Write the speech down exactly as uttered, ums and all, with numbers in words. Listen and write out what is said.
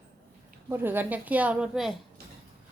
บ่ถือกันจักเที่ยวรถเว้ย